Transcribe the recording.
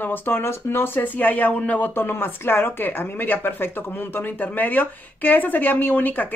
Nuevos tonos. No sé si haya un nuevo tono más claro, que a mí me iría perfecto como un tono intermedio, que esa sería mi única.